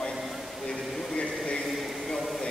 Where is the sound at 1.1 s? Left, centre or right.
Left.